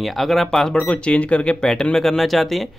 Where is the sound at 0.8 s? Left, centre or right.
Left.